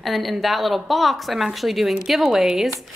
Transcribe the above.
And then in that little box, I'm actually doing giveaways.